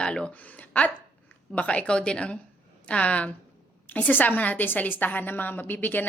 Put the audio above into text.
At baka ikaw din ang isasama natin sa listahan ng mga mabibigyan.